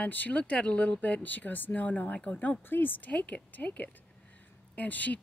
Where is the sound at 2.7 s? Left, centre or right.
Left.